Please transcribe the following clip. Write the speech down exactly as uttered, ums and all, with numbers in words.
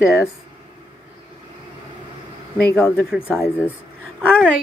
This. Make all different sizes. All right.